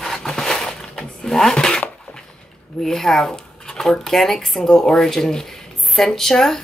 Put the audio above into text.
You see that? We have organic single origin sencha.